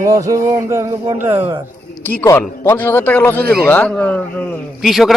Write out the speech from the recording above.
Loss হইব অন্তত 50,000। কি কন, 50,000 টাকা লস হয়ে যাবো গা? কৃষকরা।